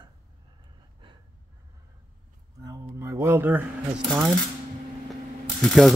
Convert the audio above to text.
Now my welder has time, because